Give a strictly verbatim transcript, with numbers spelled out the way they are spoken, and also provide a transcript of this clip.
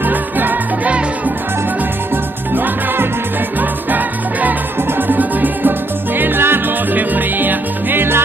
En la noche fría, en la